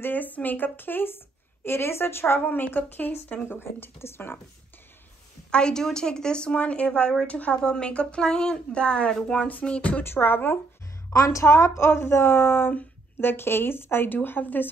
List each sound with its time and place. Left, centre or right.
0.0 s a woman's voice: left
5.5 s a woman's voice: centre
9.5 s music: left
10.0 s a woman's voice: left
11.1 s a woman's voice: left